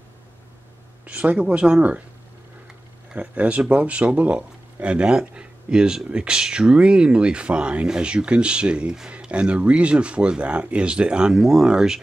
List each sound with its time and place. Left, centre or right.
1.0 s speech: right
3.1 s speech: right